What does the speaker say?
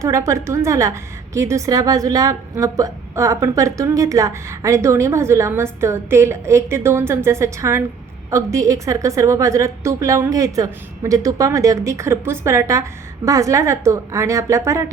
थोडा परतून झाला की दुसऱ्या बाजूला आपण परतून घेतला आणि दोन्ही बाजूला मस्त तेल 1 ते 2 चमचे असं छान अगदी एकसारखं सर्व बाजूला तूप लावून घ्यायचं. म्हणजे तुपामध्ये अगदी खरपूस पराठा भाजला जातो आणि आपला पराठा.